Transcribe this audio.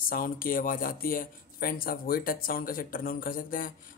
Sound की आवाज़ आती है। फ्रेंड्स, आप वही टच साउंड कैसे टर्न ऑन कर सकते हैं।